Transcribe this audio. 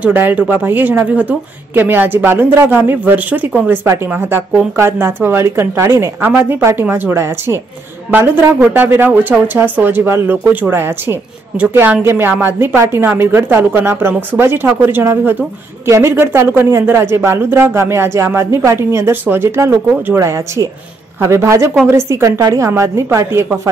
જોડાયેલ રૂપાભાઈએ જણાવ્યું હતું કે અમે આજે બાલુંદ્રા ગામે વર્ષોથી કોંગ્રેસ પાર્ટીમાં હતા. કોમકાજ નાથવાવાળી કંટાળીને આમ આદમી પાર્ટીમાં જોડાયા છીએ. બાલુંદ્રા ગોટાવેરા ઓછા ઓછા 100 જેવા લોકો જોડાયા છે. જોકે આ અંગે અમે આમ આદમી પાર્ટીના અમીરગઢ તાલુકાના પ્રમુખ સુબાજી ઠાકોરે જણાવ્યું હતું કે અમીરગઢ તાલુકાની અંદર આજે બાલુંદ્રા ગામે આજે આમ આદમી પાર્ટીની અંદર 100 જેટલા લોકો જોડાયા છે. હવે ભાજપ કોંગ્રેસથી કંટાળી આમ આદમી પાર્ટી એક.